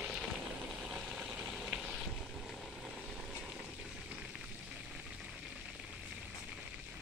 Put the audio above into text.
(no speech)